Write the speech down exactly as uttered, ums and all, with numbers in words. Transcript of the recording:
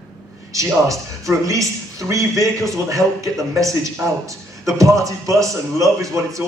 She asked for at least three vehicles will help get the message out. The party bus and love is what it's all.